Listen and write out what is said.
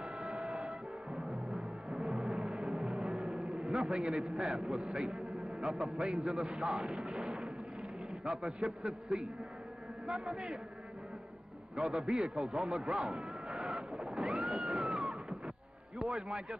Nothing in its path was safe. Not the planes in the sky, not the ships at sea. Mamma mia! Nor the vehicles on the ground. You boys might just